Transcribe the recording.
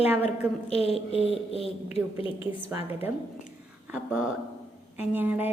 എല്ലാവർക്കും AAA ഗ്രൂപ്പിലേക്ക് സ്വാഗതം. അപ്പോൾ ഞങ്ങളുടെ